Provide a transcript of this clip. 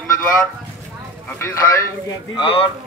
उम्मीदवार हफीज भाई और।